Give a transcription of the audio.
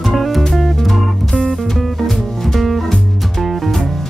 (no speech)